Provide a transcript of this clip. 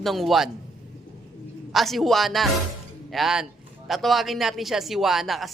Ng Juan. Ah, si Juana. Yan. Tatawagin natin siya si Juana kasi.